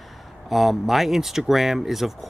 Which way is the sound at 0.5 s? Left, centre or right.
Centre.